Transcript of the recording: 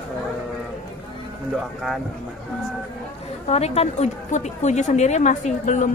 Mendoakan almarhum. Thoriq kan Puji sendiri masih belum.